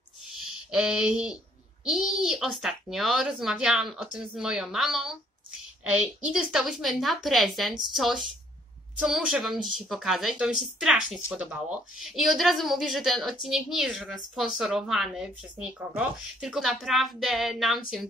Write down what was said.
I ostatnio rozmawiałam o tym z moją mamą i dostałyśmy na prezent coś, co muszę Wam dzisiaj pokazać. To mi się strasznie spodobało. I od razu mówię, że ten odcinek nie jest żaden sponsorowany przez nikogo, tylko naprawdę nam się